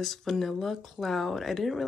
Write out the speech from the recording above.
This Vanilla Cloud. I didn't really